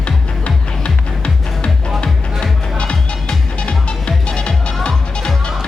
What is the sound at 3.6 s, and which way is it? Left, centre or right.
Music, left.